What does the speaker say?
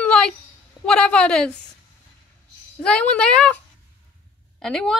Like, whatever it is. Is anyone there? Anyone?